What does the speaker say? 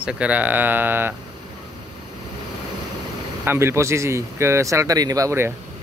Segera ambil posisi ke shelter ini Pak Pur ya.